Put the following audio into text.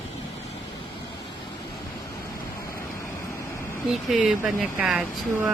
นี่คือบรรยากาศช่ว